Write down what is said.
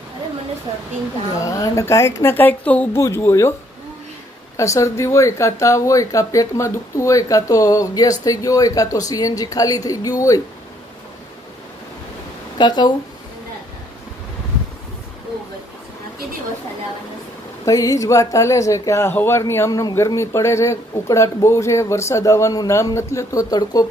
અરે મને શરદી. અને કાંઈક ને કાંઈક તો ઊભું જ હોય હો. કાં શરદી હોય, કાં તાવ હોય, કાં પેટમાં દુખતું હોય, કાં તો ગેસ થઈ ગયો હોય, કાં તો સીએનજી ખાલી થઈ ગયું હોય. કાકા. બહુ ગરમી છે. આ કેદી વરસાદ આવવાનો છે? ભાઈ, એ જ વાત ચાલે છે કે આ હવારની આમનામ ગરમી પડે છે, ઉકળાટ બહુ છે, વરસાદ આવવાનું નામ નથી લેતો, તડકો.